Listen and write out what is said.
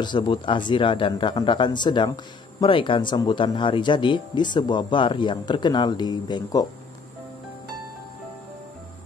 Tersebut, Azira dan rakan-rakan sedang meraikan sambutan hari jadi di sebuah bar yang terkenal di Bangkok.